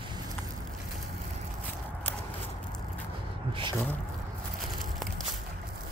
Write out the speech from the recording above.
Sure.